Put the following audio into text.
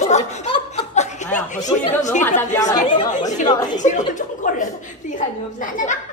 哎呀，我终于跟文化沾边了，行，我知道了。形容中国人厉害牛逼。